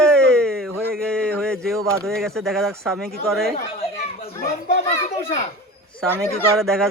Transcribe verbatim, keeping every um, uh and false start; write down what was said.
হয়ে গে হয়ে যেও বাদ হয়ে গেছে। দেখা যাক স্বামী কি করে, স্বামী কি করে দেখা।